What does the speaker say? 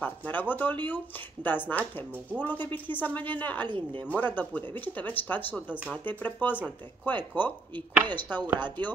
Partnera Vodoliju, da znate, mogu uloge biti zamenjene, ali ne mora da bude. Vi ćete već tačno da znate i prepoznate ko je ko i ko je šta uradio.